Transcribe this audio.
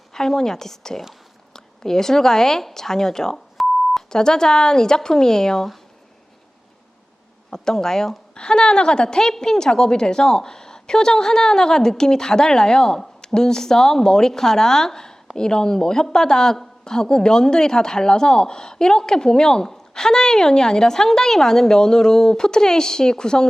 할머니 아티스트예요. 예술가의 자녀죠. 짜자잔, 이 작품이에요. 어떤가요? 하나하나가 다 테이핑 작업이 돼서 표정 하나하나가 느낌이 다 달라요. 눈썹, 머리카락, 이런 뭐 혓바닥하고 면들이 다 달라서 이렇게 보면 하나의 면이 아니라 상당히 많은 면으로 portrait이 구성.